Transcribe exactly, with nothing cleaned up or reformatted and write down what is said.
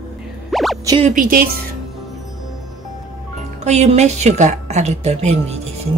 中火です。こういうメッシュがあると便利ですね。